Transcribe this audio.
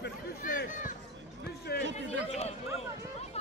Wyżej! Wyżej!